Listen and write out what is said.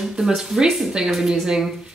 The most recent thing I've been using